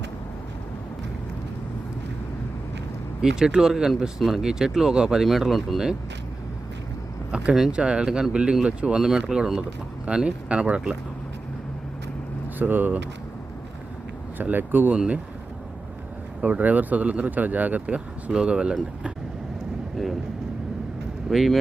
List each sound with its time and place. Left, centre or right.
3.2 s speech: centre
5.2 s speech: centre
7.3 s speech: centre
12.5 s speech: right
14.4 s speech: right
14.9 s speech: centre
16.4 s speech: right
21.2 s speech: centre